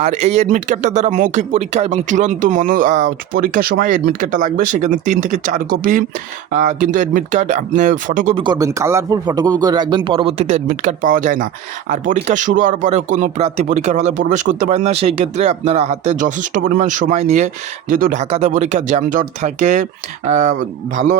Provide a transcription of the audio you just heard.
আর এই অ্যাডমিট কার্ডটা দ্বারা মৌখিক পরীক্ষা এবং চূড়ান্ত পরীক্ষার সময় অ্যাডমিট কার্ডটা লাগবে। সেখানে 3 থেকে 4 কপি কিন্তু অ্যাডমিট কার্ড আপনি ফটোকপি করবেন, কালারফুল ফটোকপি করে রাখবেন, পরবর্তীতে অ্যাডমিট কার্ড পাওয়া যায় না। আর পরীক্ষা শুরু হওয়ার পরে কোনো প্রার্থী পরীক্ষার হলে প্রবেশ করতে পারেন না। সেই ক্ষেত্রে আপনারা হাতে যথেষ্ট পরিমাণ সময় নিয়ে, যেহেতু ঢাকাতে পরীক্ষা জ্যামজট থাকে, ভালো।